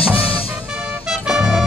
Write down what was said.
(no speech)